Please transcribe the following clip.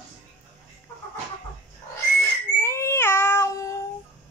Meow.